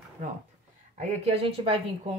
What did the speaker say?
Pronto. Aí aqui a gente vai vir com